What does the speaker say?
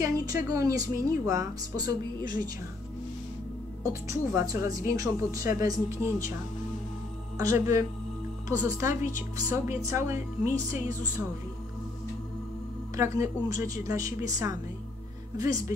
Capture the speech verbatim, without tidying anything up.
Niczego nie zmieniła w sposobie jej życia. Odczuwa coraz większą potrzebę zniknięcia, ażeby pozostawić w sobie całe miejsce Jezusowi. Pragnę umrzeć dla siebie samej, wyzbyć